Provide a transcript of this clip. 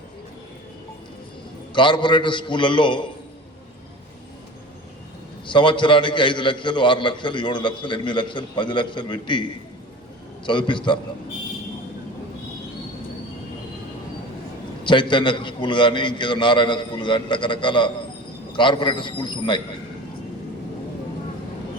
Corporate స్కూళ్ళల్లో సంవత్సరానికి 5 లక్షలు, 6 లక్షలు, 7 లక్షలు, 8 లక్షలు, 10 లక్షలు పెట్టి చదివిస్తారు. చైతన్య స్కూల్ కానీ, ఇంకేదో నారాయణ స్కూల్ కానీ రకరకాల కార్పొరేట్ స్కూల్స్ ఉన్నాయి.